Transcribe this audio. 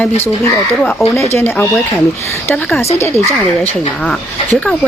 ပြီဆိုပြီးတော့သူတို့ကအုံနဲ့အကျဲနဲ့အောင်ပွဲခံပြီးတစ်ဖက်ကစိတ်ဓာတ်တွေကျနေတဲ့အချိန်မှာရွေးကောက်ပွဲ။